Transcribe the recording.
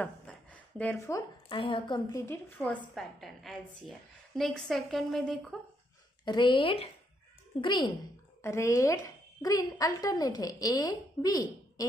Proper. Therefore I have completed first pattern as here. Next second में देखो, red green, red green alternate है, A B.